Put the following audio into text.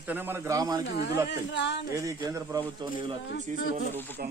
మన గ్రామానికి నిధులు వస్తాయి. ఏది కేంద్ర ప్రభుత్వం నిధులు వస్తాయి. సీసీ రోడ్ల రూపకం.